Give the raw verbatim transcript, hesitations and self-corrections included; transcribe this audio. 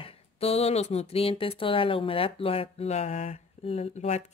Todos los nutrientes, toda la humedad lo, lo, lo adquiere.